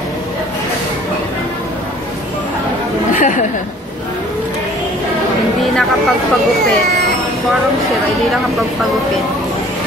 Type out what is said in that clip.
Hindi nakapagpagupit. Parang sira, hindi nakapagpagupit.